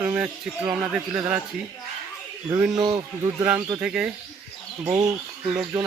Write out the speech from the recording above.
চিত্র আপনাদের তুলে ধরাচ্ছি। বিভিন্ন দূর দূরান্ত থেকে বহু লোকজন।